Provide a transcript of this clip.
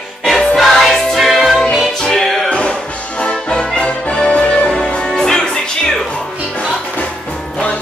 It's nice to meet you. Susie Q. 1.